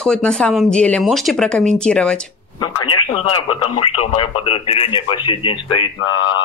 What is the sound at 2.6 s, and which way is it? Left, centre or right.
Speech, centre.